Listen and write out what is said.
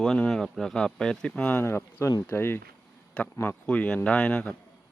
ตัวหนึงนะครับราคา85นะครับสนใจ ทักมาคุยกันได้นะครับ